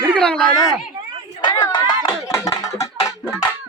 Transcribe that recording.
இருக்கிறாங்களா?